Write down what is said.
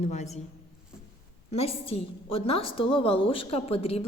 Інвазій. Настій: 1 столова ложка подрібнених.